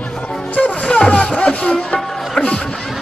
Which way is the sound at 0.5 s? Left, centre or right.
Left.